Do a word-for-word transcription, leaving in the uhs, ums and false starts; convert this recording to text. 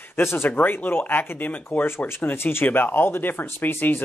This is a great little academic course where it's gonna teach you about all the different species.